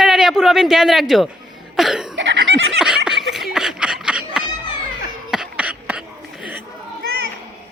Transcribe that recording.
અરે અપૂર્વાબેન, ધ્યાન રાખજો.